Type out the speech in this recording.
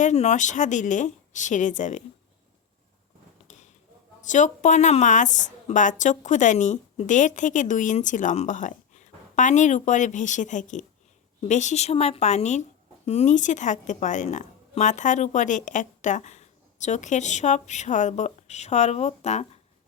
নশা দিলে সেরে যাবে। চোখপনা মাছ বা চক্ষুদানি 1.5 থেকে 2 ইঞ্চি লম্বা হয়। পানির উপরে ভেসে থাকে। বেশি সময় পানির নিচে থাকতে পারে না। মাথার উপরে একটা চোখের সব সর্বতা।